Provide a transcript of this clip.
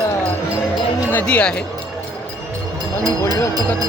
इंद्रायणी नदी आहे. मग मी बोललो होतो का.